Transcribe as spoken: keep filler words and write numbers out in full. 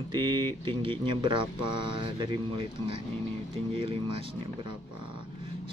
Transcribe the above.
Nanti tingginya berapa dari mulai tengahnya ini, tinggi limasnya berapa.